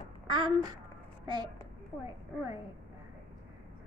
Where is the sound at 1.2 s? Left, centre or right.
Centre.